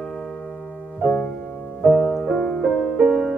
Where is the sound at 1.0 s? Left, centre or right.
Left.